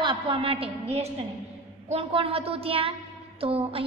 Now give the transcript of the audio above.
આપવા માટે ગેસ્ટને. કોણ કોણ હતું ત્યાં? તો.